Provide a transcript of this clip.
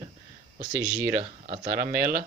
Você gira a taramela.